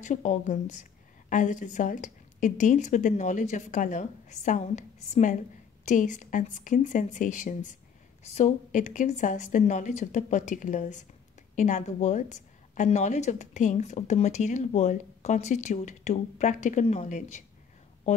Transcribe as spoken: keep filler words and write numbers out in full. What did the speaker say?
Organs. As a result, it deals with the knowledge of color, sound, smell, taste, and skin sensations. So, it gives us the knowledge of the particulars. In other words, our knowledge of the things of the material world constitute to practical knowledge.